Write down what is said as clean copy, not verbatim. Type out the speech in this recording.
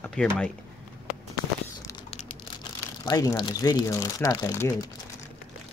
Up here, mate. Lighting on this video, it's not that good.